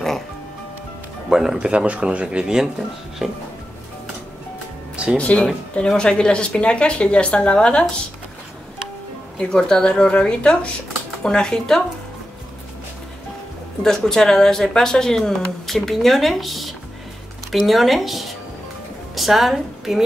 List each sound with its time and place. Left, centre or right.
1.3 s speech: centre
1.7 s speech: right
5.1 s speech: centre
9.4 s speech: centre
13.8 s a woman's voice: centre